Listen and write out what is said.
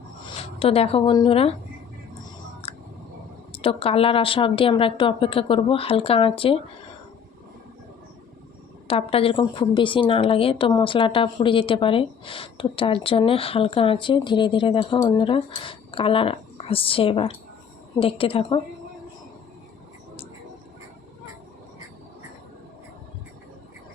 তো দেখো বন্ধুরা, তো কালার আসা অবধি আমরা একটু অপেক্ষা করব হালকা আঁচে। তাপটা যেরকম খুব বেশি না লাগে, তো মশলাটা পুড়ে যেতে পারে, তো তার জন্যে হালকা আঁচে ধীরে ধীরে দেখো বন্ধুরা কালার আসছে, এবার দেখতে থাকো।